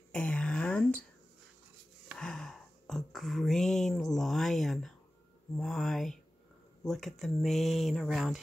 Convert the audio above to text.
And a green lion. My, look at the mane around.